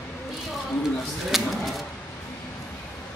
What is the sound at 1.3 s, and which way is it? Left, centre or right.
Speech, centre.